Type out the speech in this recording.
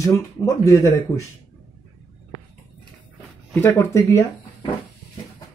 December 2021। এটা করতে গিয়া।